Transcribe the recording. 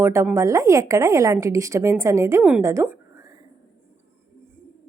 వల్ల ఎక్కడ ఎలాంటి డిస్టర్బెన్స్ అనేది ఉండదు.